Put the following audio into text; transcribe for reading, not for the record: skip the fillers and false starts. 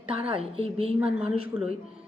তারাই, এই বেঈমান মানুষগুলোই।